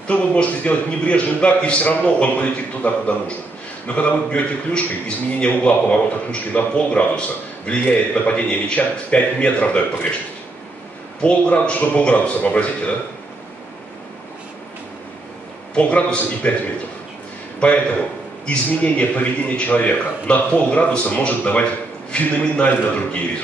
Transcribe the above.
То вы можете сделать небрежный удар, и все равно он полетит туда, куда нужно. Но когда вы бьете клюшкой, изменение угла поворота клюшки на полградуса влияет на падение мяча в 5 метров дает погрешность. Полградуса, что полградуса, вообразите, да? Полградуса и 5 метров. Поэтому изменение поведения человека на полградуса может давать феноменально другие результаты.